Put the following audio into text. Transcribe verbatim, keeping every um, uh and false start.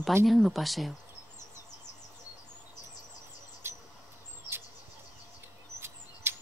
Acompañan no paseo.